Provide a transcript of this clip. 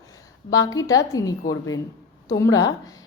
বাকিটা তিনি করবেন। তোমরা